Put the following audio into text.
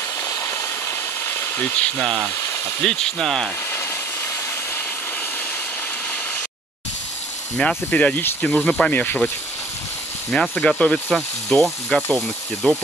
Отлично, отлично. Мясо периодически нужно помешивать. Мясо готовится до готовности, до